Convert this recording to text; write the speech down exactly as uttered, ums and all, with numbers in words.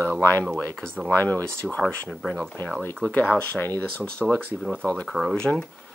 Lime away, because the lime away is too harsh and it'd bring all the paint out. Like, look at how shiny this one still looks, even with all the corrosion.